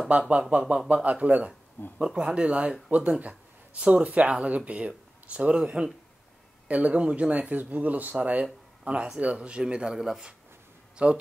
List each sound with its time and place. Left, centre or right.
0.3 s speech: right
1.8 s speech: left
2.1 s speech: centre
11.0 s speech: right